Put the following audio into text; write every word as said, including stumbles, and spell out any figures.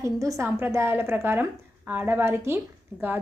హిందూ సాంప్రదాయాల ప్రకారం ఆడవారికి.